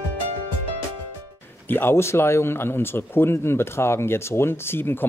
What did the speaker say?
Die Ausleihungen an unsere Kunden betragen jetzt rund 7,2